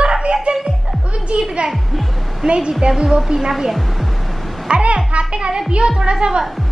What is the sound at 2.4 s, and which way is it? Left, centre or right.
A woman's voice, centre.